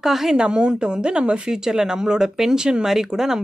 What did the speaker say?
இந்த அமௌண்ட்டை வந்து நம்ம ஃப்யூச்சரில் நம்மளோட பென்ஷன் மாதிரி கூட நம்ம.